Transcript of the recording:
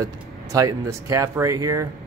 Tighten this cap right here.